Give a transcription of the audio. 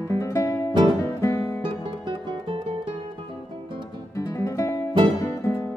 (no speech)